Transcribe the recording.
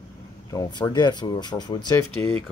Don't forget, food for food safety.